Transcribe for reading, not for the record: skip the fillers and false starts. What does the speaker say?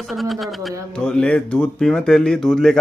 Sir में दर्द हो रहा है। तो ले दूध पी, मैं तेरे लिए दूध लेकर।